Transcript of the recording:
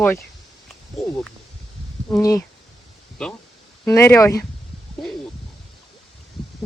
Ой. Холодно. Ні. Да? Ниряй. Холодно.